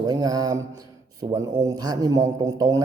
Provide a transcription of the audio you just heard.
วยงาม ส่วนองค์พระนี่มองตรงๆ